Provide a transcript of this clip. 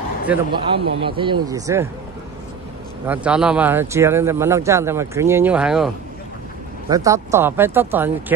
Ces los mus ab mos mas thiaj yooj yim xwb. Cov no mas tsis yog li ntawd mas noj caj ntawd mas khwv nyiaj nyuaj heev. Lawv tab tom peb tab tom khiav.